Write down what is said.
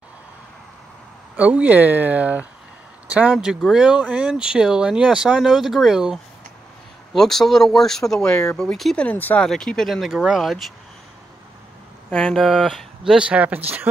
Oh yeah. Time to grill and chill. And yes, I know the grill looks a little worse for the wear, but we keep it inside. I keep it in the garage. And this happens to